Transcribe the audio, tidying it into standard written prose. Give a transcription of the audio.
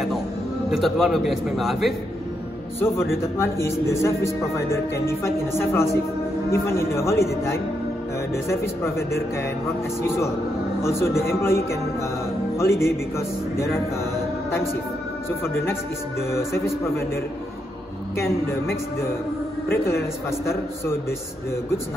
At all. The third one will be explained by Afif. So for the third one is the service provider can divide in a several shifts. Even in the holiday time, the service provider can work as usual. Also, the employee can holiday because there are time shift. So for the next is the service provider can makes the pre-clearance faster, so the goods.